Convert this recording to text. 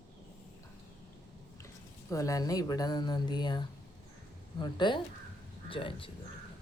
അതുപോലെ തന്നെ ഇവിടെ നിന്ന് എന്ത് ചെയ്യുക, ഇങ്ങോട്ട് ജോയിൻ ചെയ്ത് കൊടുക്കുക.